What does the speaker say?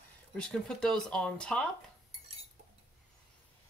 We're just going to put those on top.